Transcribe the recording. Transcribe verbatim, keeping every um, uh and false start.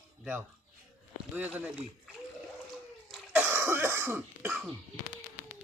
দাও, দুইজনে দি।